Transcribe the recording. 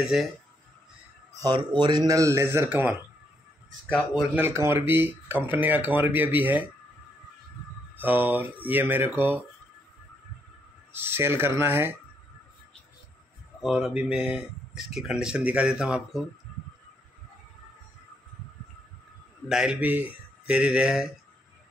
है और original laser cover, इसका ओरिजिनल कवर भी, कंपनी का कवर भी अभी है। और ये मेरे को सेल करना है। और अभी मैं इसकी कंडीशन दिखा देता हूँ आपको। डायल भी वेरी रेयर है।